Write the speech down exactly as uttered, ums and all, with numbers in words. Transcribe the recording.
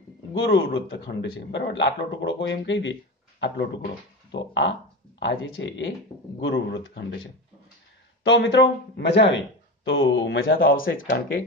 ગુરુવૃત્તખંડ છે, બરાબર? એટલે આટલો ટુકડો કોઈ એમ કહી દે, આટલો ટુકડો, તો આ આ જે છે એ ગુરુવૃત્તખંડ છે. તો મિત્રો, મજા આવી? તો મજા તો આવશે જ, કારણ કે.